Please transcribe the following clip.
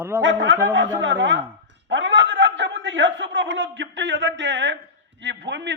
ఓ తాండవాసులారా, పరలోక రాజ్యముంది యేసు ప్రభులో గిఫ్ట్ ఏదంటే ఈ భూమి.